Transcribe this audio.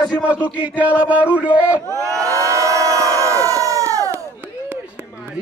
Rimas do Quintela, barulho!